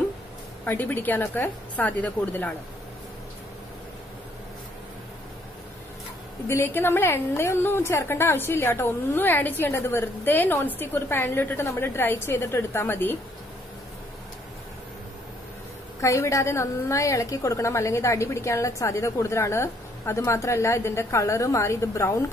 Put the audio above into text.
അടി പിടിക്കാനൊക്കെ സാധ്യത കൂടുതലാണ്. ഇതിലേക്ക് നമ്മൾ എണ്ണയൊന്നും ചേർക്കേണ്ട ആവശ്യമില്ല കേട്ടോ. ഒന്നും ആഡ് ചെയ്യേണ്ടത്, വെറുതെ നോൺ സ്റ്റിക്ക് ഒരു പാനിലിട്ടിട്ട് നമ്മൾ ഡ്രൈ ചെയ്തിട്ട് എടുത്താൽ മതി. കൈവിടാതെ നന്നായി ഇളക്കി കൊടുക്കണം, അല്ലെങ്കിൽ ഇത് അടി പിടിക്കാനുള്ള സാധ്യത കൂടുതലാണ്. അത് മാത്രമല്ല ഇതിന്റെ കളറ് മാറി ഇത് ബ്രൗൺ